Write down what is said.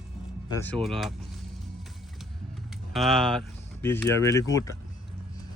That's show นะครับ This year very good.